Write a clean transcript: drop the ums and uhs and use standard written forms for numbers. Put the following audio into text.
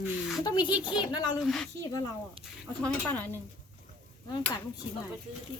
มันต้องมีที่คีบนะเราลืมที่คีบแล้วเราอ่ะเอาช้อนให้ป้าหน่อยหนึ่ง แล้วต้องตักลูกชิ้นหน่อย ไปซื้อที่